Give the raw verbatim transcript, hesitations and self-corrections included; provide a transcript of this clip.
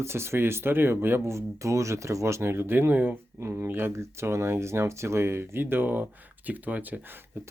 Це своєю історією, бо я був дуже тривожною людиною. Я для цього навіть зняв ціле відео в Тіктоці. Для